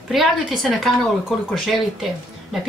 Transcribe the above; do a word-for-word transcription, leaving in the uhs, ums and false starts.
Prijavljujte se na kanal ukoliko želite.